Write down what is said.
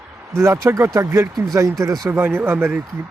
Dlaczego tak wielkim zainteresowaniem Ameryki?